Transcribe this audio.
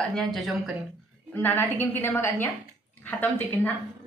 ᱟᱠᱟᱫ ᱞᱤᱧᱟ, ᱡᱚᱡᱚᱢ ᱠᱟᱹᱱᱟᱹᱧ᱾ ᱱᱟᱱᱟ ᱛᱤᱠᱤᱱ ᱠᱤᱱ ᱮᱢ ᱟᱠᱟᱫ ᱞᱤᱧᱟ, ᱦᱟᱛᱚᱢ ᱛᱤᱠᱤᱱ ᱱᱟᱦᱟᱜ᱾